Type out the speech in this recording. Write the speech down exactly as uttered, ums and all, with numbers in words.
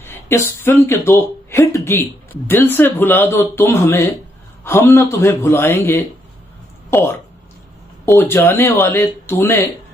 इस फिल्म के दो हिट गीत दिल से भुला दो तुम हमें, हम न तुम्हें भुलाएंगे और ओ जाने वाले तूने।